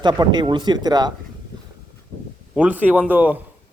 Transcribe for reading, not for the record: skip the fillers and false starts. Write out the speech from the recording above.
ಕಷ್ಟಪಟ್ಟು ಉಳಿಸಿರ್ತೀರ, ಉಳಿಸಿ ಒಂದು.